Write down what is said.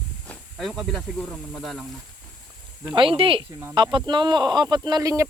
Ay, yung kabila siguro man madalang na. Doon po Ay, hindi. Si mami. Apat na linya.